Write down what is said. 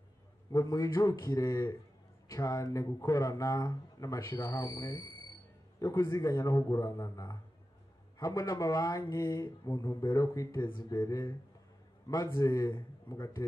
Ngo mwijukire cane gukorana n'amashirahamwe yo kuziganya no kuguranana hamwe n'amabanki mu ntumbero yo kwiteza imbere, maze mugateza.